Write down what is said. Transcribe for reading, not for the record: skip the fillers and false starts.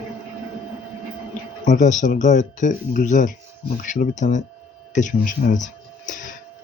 Arkadaşlar, gayet de güzel. Bak, şurada bir tane geçmemiş. Evet.